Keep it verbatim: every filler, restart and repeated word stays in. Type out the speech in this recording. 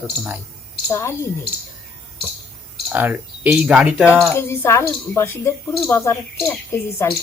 তো নাই, চালই নেই। আর এই গাড়িটা এক কেজি চাল বাসুদেবপুরের বাজারের থেকে এক কেজি চাল।